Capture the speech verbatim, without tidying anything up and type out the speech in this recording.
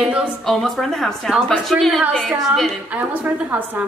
Candles. Almost burned the house down. but she Almost burned the house didn't, Dave, down. She didn't. I almost burned the house down.